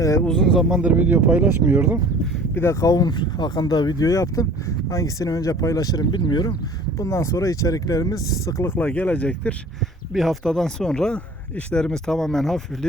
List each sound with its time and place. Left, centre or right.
0.0 s a sound: left
0.3 s speech: centre
0.7 s speech: centre
2.8 s speech: left
7.0 s speech: left
8.6 s speech: left
8.9 s speech: centre
10.1 s speech: centre